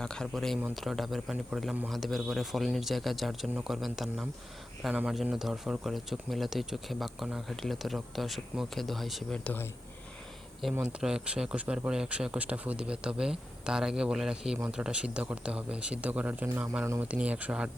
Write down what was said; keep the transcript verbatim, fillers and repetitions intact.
রাখার পরে এই মন্ত্র, ডাবের পানি পড়িলাম মহাদেবের বরে, ফলনির জায়গা যার জন্য করবেন তার নাম, প্রাণ আমার জন্য ধরফর করে, চোখ মেলাতেই চোখে বাক্য না খাটিলে তো রক্ত আসুক মুখে, দোহাই শিবের দোহাই। এই মন্ত্র একশো একুশ বার পরে একশো একুশটা ফু দিবে। তবে তার আগে বলে রাখি, এই মন্ত্রটা সিদ্ধ করতে হবে। সিদ্ধ করার জন্য আমার অনুমতি নিয়ে একশো আট।